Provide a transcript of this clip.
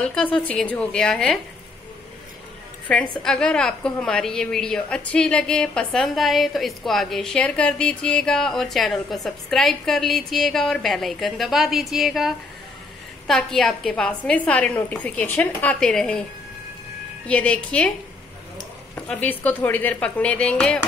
हल्का सा चेंज हो गया है। फ्रेंड्स, अगर आपको हमारी ये वीडियो अच्छी लगे, पसंद आए तो इसको आगे शेयर कर दीजिएगा और चैनल को सब्सक्राइब कर लीजिएगा और बेल आइकन दबा दीजिएगा ताकि आपके पास में सारे नोटिफिकेशन आते रहें। ये देखिए, अभी इसको थोड़ी देर पकने देंगे।